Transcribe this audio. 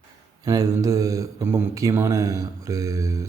ஏன்னா இது வந்து ரொம்ப முக்கியமான ஒரு.